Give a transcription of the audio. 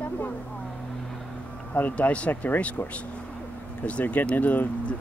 How to dissect a racehorse, because they're getting into